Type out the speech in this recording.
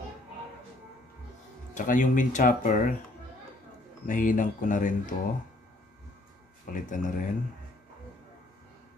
Tsaka yung main chopper, nahinang ko na rin to. Palitan na rin.